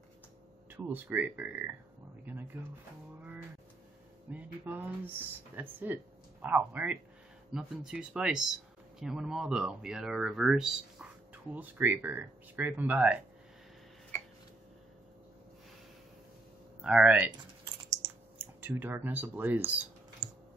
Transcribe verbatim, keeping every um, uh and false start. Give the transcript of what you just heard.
Tool Scraper. What are we gonna go for? Mandibuzz. That's it. Wow, alright. Nothing too spice. Can't win them all, though. We had our reverse Tool Scraper. Scrape them by. Alright. Two Darkness Ablaze.